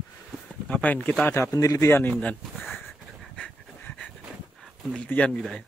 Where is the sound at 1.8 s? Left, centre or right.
Left.